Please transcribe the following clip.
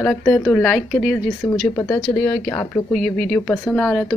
लगता है तो लाइक करिए, जिससे मुझे पता चलेगा कि आप लोग को ये वीडियो पसंद आ रहा है। तो।